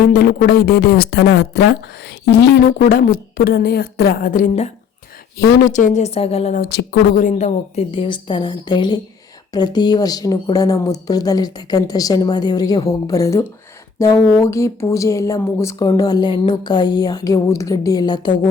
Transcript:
ಇಂದಲೂ ಕೂಡ ಇದೇ ದೇವಸ್ಥಾನ ಹತ್ರ, ಇಲ್ಲಿನೂ ಕೂಡ ಮುತ್ಪುರನೇ ಹತ್ರ. ಅದರಿಂದ ಏನು ಚೇಂಜಸ್ ಆಗಲ್ಲ. ನಾವು ಚಿಕ್ಕ ಹುಡುಗರಿಂದ ಹೋಗ್ತಿದ್ದ ದೇವಸ್ಥಾನ ಅಂತ ಹೇಳಿ ಪ್ರತಿ ವರ್ಷವೂ ಕೂಡ ನಾವು ಮುತ್ಪುರದಲ್ಲಿರ್ತಕ್ಕಂಥ ಶನಿಮಹಾದೇವರಿಗೆ ಹೋಗಿ ಬರೋದು. ನಾವು ಹೋಗಿ ಪೂಜೆ ಎಲ್ಲ ಮುಗಿಸ್ಕೊಂಡು ಅಲ್ಲೇ ಹಣ್ಣು ಕಾಯಿ ಹಾಗೆ ಊದ್ಗಡ್ಡಿ ಎಲ್ಲ ತಗೊಂಡು.